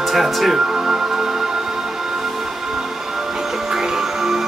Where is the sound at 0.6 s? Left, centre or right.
Centre.